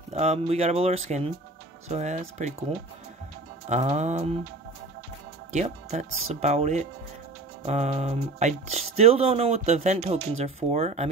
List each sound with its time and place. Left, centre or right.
0.1 s speech: right
3.6 s speech: right
5.5 s speech: right